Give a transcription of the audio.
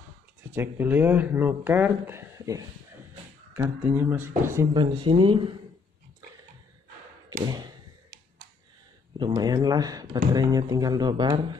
Kita cek dulu ya, no card ya. Kartunya masih tersimpan di sini. Oke. Lumayanlah, baterainya tinggal 2 bar.